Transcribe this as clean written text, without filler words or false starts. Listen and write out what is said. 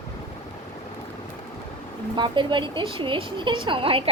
বাপের বাড়িতে শুয়ে শুয়ে সময়।